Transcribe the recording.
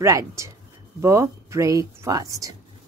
Bread, B, breakfast.